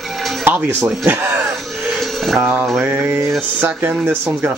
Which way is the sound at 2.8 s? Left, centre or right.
Right.